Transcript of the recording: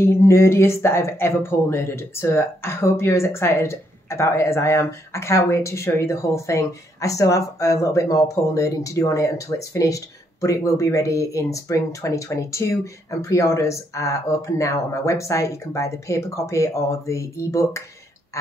Nerdiest that I've ever pole nerded. So I hope you're as excited about it as I am. I can't wait to show you the whole thing. I still have a little bit more pole nerding to do on it until it's finished, but it will be ready in spring 2022, and pre-orders are open now on my website. You can buy the paper copy or the ebook.